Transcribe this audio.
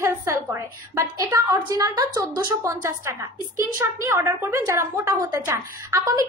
Sell করে, but এটা অরিজিনালটা 1450 টাকা। স্ক্রিনশট নিয়ে অর্ডার করবেন যারা মোটা হতে চান। আপু আমি।